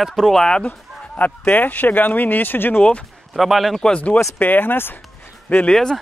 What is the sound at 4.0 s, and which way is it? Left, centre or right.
Speech, left.